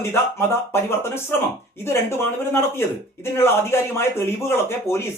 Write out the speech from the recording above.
മത പരിവർത്തന ശ്രമം, ഇത് രണ്ടുമാണ് ഇവർ നടത്തിയത്. ഇതിനുള്ള ആധികാരികമായ തെളിവുകളൊക്കെ പോലീസ്